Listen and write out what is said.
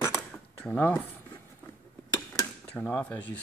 Turn off. Turn off. As you